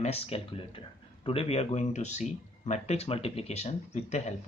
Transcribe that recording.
MS Calculator. Today we are going to see matrix multiplication with the help